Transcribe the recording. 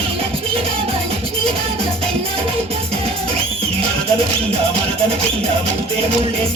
లక్ష్మీ బాబా, లక్ష్మీ బాబా, పెళ్ళామైపోతా. మరదలు పిల్ల, మరదలు పిల్ల, మూడే ముళ్ళే.